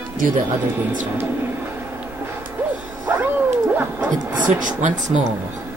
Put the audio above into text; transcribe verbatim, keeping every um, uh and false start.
Do the other green star. Hit the switch once more.